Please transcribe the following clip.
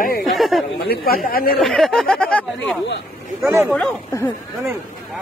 Malipat ani ron. Kanin. Kanin.